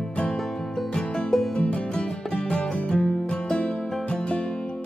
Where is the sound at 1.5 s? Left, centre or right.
Left.